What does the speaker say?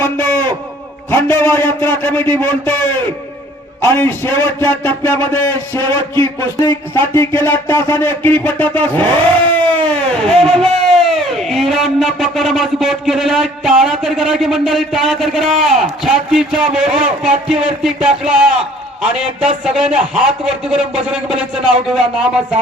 बंधू, खंडोबा यात्रा कमिटी बोलतोय आणि शेवटच्या टप्प्यामध्ये शेवटची कुस्ती साठी केला तासाने एकेरी पट्टाचा. इराणनं पकड मजबूत केलेला आहे. टाळा तर करा की मंडळी, टाळा तर करा. छातीचा मोठा पाठीवरती टाकला आणि एकदा सगळ्यांनी हात वरती करून बजरंग बलीचं नाव घेऊया. नाम.